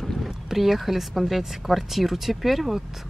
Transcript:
Приехали смотреть квартиру теперь. Вот.